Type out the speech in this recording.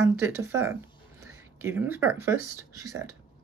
Handed it to Fern. Give him his breakfast, she said.